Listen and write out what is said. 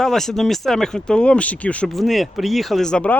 Зверталася до місцевих металоломщиків, щоб вони приїхали, забрали.